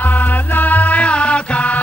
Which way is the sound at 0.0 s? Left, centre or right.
Left.